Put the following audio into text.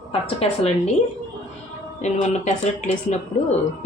పచ్చ పెసలండి. నేను మొన్న పెసరట్లు వేసినప్పుడు.